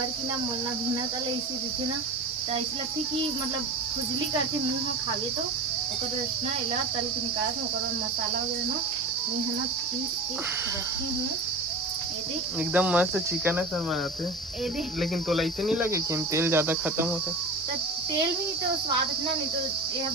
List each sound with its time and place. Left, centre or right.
12.7 s cricket: centre
15.0 s cricket: centre